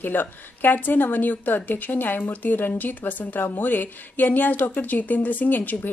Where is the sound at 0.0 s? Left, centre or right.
Left.